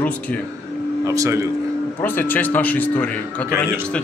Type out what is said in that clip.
Русские. Абсолютно. Просто часть нашей истории, которую они, кстати,